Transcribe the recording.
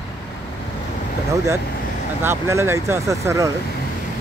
तर राहू द्यात, आता आपल्याला जायचं असं सरळ.